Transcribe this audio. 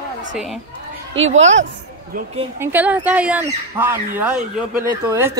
Sí. ¿Y vos? ¿Yo qué? ¿En qué los estás ayudando? Ah, mira, yo peleé todo este.